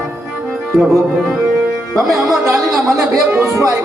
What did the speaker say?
પ્રભુ, તમે અમર ડાલીના મને બે પુષ્પ.